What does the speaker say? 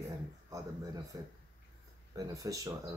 And other beneficial.